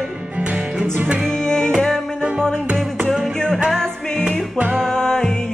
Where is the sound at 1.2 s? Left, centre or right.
Centre.